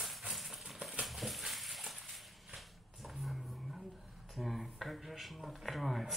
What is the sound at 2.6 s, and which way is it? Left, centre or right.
Dog, centre.